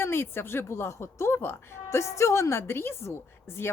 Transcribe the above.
Паляниця вже була готова, то з цього надрізу з'явився.